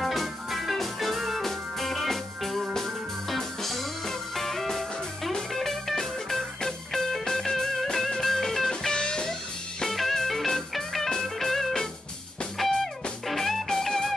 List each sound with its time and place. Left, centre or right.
0.0 s music: centre
8.9 s music: left
9.8 s music: centre